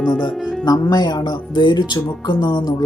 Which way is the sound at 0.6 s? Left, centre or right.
Left.